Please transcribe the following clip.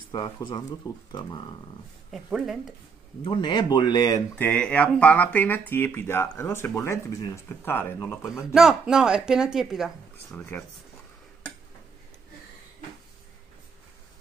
Sta cosando tutta, ma... È bollente. Non è bollente, è appena appena tiepida. Allora se è bollente bisogna aspettare, non la puoi mangiare. No, no, è appena tiepida. Questa cazzo.